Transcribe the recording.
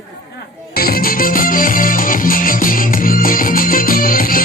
(no speech)